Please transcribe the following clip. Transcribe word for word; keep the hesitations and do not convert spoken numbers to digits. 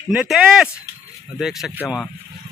नितेश देख सकते हैं वहाँ।